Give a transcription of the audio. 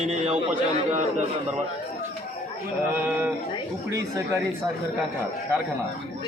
या उपोषणाच्या संदर्भात. कुकडी सहकारी साखर कारखाना.